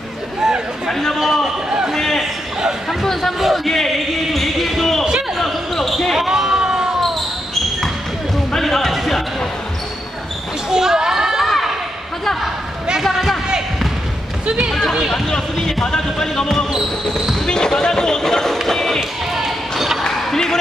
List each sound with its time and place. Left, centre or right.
0.8 s speech: centre
1.2 s a sound: centre
2.9 s speech: centre
3.3 s speech: centre
3.6 s basketball bounce: centre
6.1 s basketball bounce: centre
8.5 s music: centre
8.9 s basketball bounce: centre
10.7 s children playing: centre
11.4 s a sound: centre
14.4 s speech: right
14.8 s speech: centre
15.2 s speech: centre
18.7 s basketball bounce: centre